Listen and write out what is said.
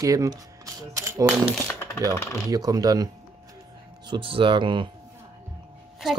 Geben. Und ja, und hier kommen dann sozusagen, es